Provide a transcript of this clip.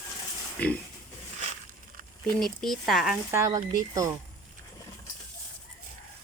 Pinipita ang tawag dito.